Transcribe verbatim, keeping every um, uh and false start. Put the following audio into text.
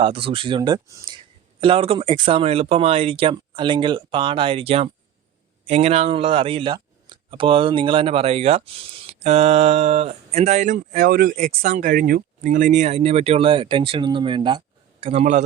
കാത്തു സൂക്ഷിച്ചുകൊണ്ട് എല്ലാവർക്കും എക്സാം എളുപ്പമായിരിക്കാം അല്ലെങ്കിൽ പാടായിരിക്കാം, എങ്ങനെയാണെന്നുള്ളത് അറിയില്ല. അപ്പോൾ അത് നിങ്ങൾ തന്നെ പറയുക. എന്തായാലും ആ ഒരു എക്സാം കഴിഞ്ഞു. നിങ്ങളിനി അതിനെ പറ്റിയുള്ള ടെൻഷനൊന്നും വേണ്ട. നമ്മളത്.